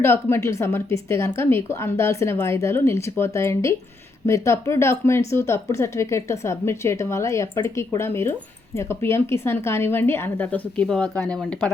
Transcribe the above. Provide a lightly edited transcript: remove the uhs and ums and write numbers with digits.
డాక్యుమెంట్లు సమర్పిస్తే కనుక మీకు అందాల్సిన వాయిదాలు నిలిచిపోతాయండి. మీరు తప్పుడు డాక్యుమెంట్స్, తప్పుడు సర్టిఫికేట్ సబ్మిట్ చేయడం వల్ల ఎప్పటికీ కూడా మీరు ఈ యొక్క పిఎం కిసాన్ కానివ్వండి, అన్నదాత సుఖీభవ కానివ్వండి.